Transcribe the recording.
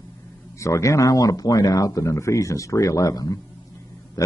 So again, I want to point out that in Ephesians 3:11, that